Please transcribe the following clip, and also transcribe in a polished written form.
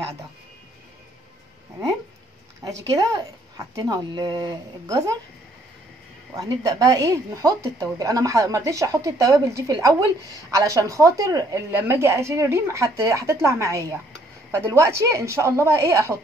المعدة. تمام، ادي كده حطينا الجزر، وهنبدا بقى إيه نحط التوابل. أنا ما رضيتش أحط التوابل دي في الأول علشان خاطر لما اجي اشيل الريم هتطلع معايا. فدلوقتي ان شاء الله بقى إيه أحط.